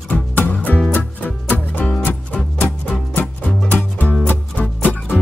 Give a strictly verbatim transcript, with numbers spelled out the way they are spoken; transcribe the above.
(no speech)